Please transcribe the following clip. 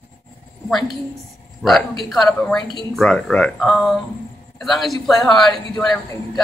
Rankings. A lot of people get caught up in rankings. Right. As long as you play hard and you're doing everything you got.